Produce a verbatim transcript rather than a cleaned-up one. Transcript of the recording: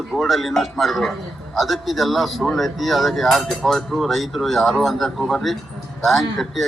ಗೋಲ್ಡಲ್ಲಿ invest ಮಾಡಿದ್ರು. ಅದಕ್ಕೆ ಇದೆಲ್ಲ ಸುಳ್ಳು ಐತಿ. ಅದಕ್ಕೆ ಯಾರು ಡಿಪಾಸಿಟ್ರು ರೈತರು ಯಾರು ಅಂಜಕ್ ಹೋಗ್ಬೇಡ್ರಿ. ಬ್ಯಾಂಕ್ ಗಟ್ಟಿ.